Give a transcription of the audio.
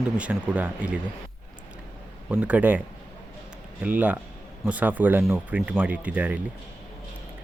Mission ಕೂಡ ಇಲ್ಲಿದೆ. ಒಂದು ಕಡೆ ಎಲ್ಲ ಮುಸಾಫ್ಗಳನ್ನು ಪ್ರಿಂಟ್ ಮಾಡಿ ಇಟ್ಟಿದ್ದಾರೆ ಇಲ್ಲಿ.